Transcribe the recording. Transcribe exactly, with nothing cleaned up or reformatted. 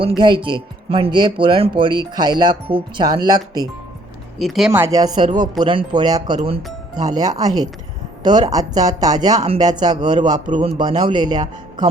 घ्यायचे, म्हणजे पुरणपोळी खायला खूप छान लागते. इथे माझ्या सर्व पुरणपोळ्या करून झाल्या आहेत. तर आजचा ताज्या आंब्याचा गर वापरून बनवलेल्या खम.